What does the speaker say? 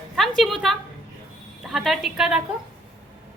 थांब चिमू, थांब. हातात टिक्का दाखव.